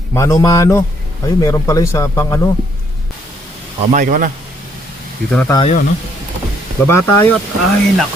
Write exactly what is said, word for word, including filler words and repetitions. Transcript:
Mano-mano. Ayun, meron pala yung sa pang ano. O, ma, ikaw na. Dito na tayo, no? Baba tayo at ay, nako.